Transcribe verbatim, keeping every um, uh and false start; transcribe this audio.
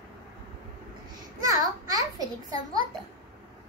Now I am filling some water.